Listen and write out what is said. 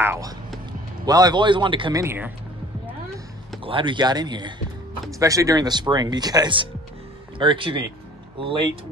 Wow. Well, I've always wanted to come in here. Yeah. Glad we got in here, especially during the spring because, or excuse me, late.